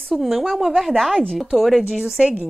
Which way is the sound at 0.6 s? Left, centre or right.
Centre.